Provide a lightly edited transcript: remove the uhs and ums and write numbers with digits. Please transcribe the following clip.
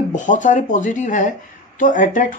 बहुत सारे पॉजिटिव है तो अट्रैक्ट।